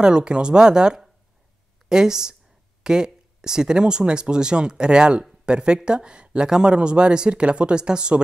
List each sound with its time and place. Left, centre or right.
0.0 s speech: centre